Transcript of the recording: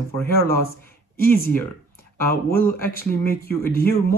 For hair loss easier, will actually make you adhere more.